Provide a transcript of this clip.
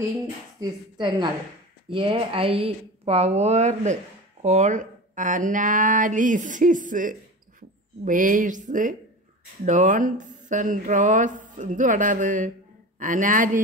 സിസ്റ്റങ്ങൾ, AI powered call analysis base ഡോൺസൺറോസ് എന്തുവാടാ അത്?